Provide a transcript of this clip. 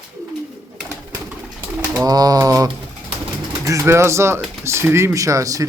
Aa, düz beyaz da seriymiş ha. Seri.